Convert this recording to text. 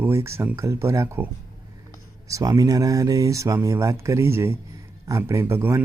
એક સંકલ્પ રાખવો. સ્વામિનારાયણ સ્વામીએ વાત કરી છે, આપણે ભગવાન.